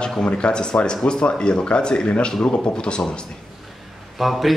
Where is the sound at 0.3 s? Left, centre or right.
Left.